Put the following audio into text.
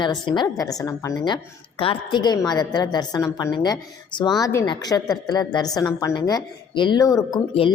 நரசிம்மர் தரிசனம் பண்ணுங்கள். கார்த்திகை மாதத்தில் தரிசனம் பண்ணுங்கள். சுவாதி நட்சத்திரத்தில் தரிசனம் பண்ணுங்கள். எல்லோருக்கும்.